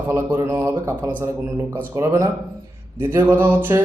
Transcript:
কাফালা করে নেওয়া হবে, কাফালা ছাড়া কোনো লোক কাজ করাবে না। দ্বিতীয় কথা হচ্ছে,